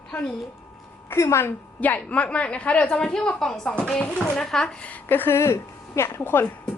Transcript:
เท่านี้ คือมันใหญ่มากๆนะคะ เดี๋ยวจะมาเทียบกับกล่อง 2A ให้ดูนะคะ ก็คือเนี่ยทุกคน